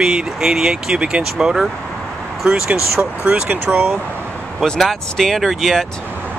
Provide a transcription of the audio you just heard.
Speed 88 cubic inch motor. Cruise control was not standard yet.